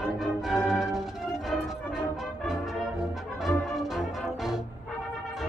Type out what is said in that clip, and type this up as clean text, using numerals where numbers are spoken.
(no speech)